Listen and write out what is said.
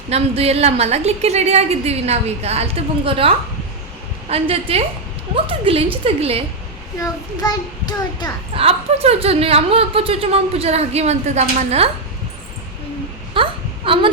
ನಮ್ದು ಎಲ್ಲ ಮಲಗ್ಲಿಕ್ಕೆ ರೆಡಿ ಆಗಿದ್ದೀವಿ ನಾವೀಗ. ಅಲ್ತ ಬಂಗೋರ ಅಂಜತೆ ಮುತ್ತಗ್ಲೆ ಇಂಚು ತಗ್ಲೆ. ಅಪ್ಪ ಚೋಚು, ಅಮ್ಮ ಅಪ್ಪ ಚೋಚು ಮಂಪು ಜರ ಹಾಗೆ ಮಂತದ ಅಮ್ಮನ. ಅಮ್ಮ.